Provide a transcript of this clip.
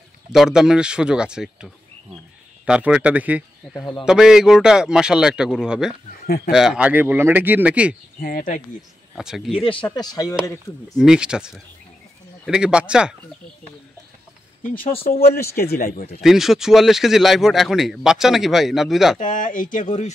দরদামের সুযোগ আছে একটু। তারপর এটা দেখি। এটা হলো, তবে এই গরুটা মাশাআল্লাহ একটা গরু হবে। আগে বললাম, এটা গির নাকি? হ্যাঁ, এটা গির। আচ্ছা, গির। গিরের সাথে সাইওয়ালের একটু মিক্সড আছে। এটা কি বাচ্চা? 344 KG live weight. 344 KG live weight এখনই। বাচ্চা নাকি ভাই, না দুই দাঁত? এটা এইটা গরুই।